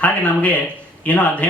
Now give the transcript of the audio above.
ಹಾಗೆ ನಮಗೆ ಏನೋ ಅಧ್ಯಯನ.